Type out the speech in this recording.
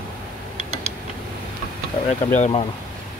Voy a cambiar de mano.